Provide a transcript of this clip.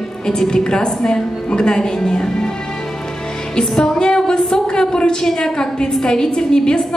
эти прекрасные мгновения. Исполняя высокое поручение как представитель Небесного